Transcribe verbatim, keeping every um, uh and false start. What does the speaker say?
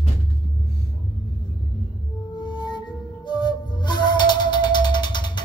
(no speech)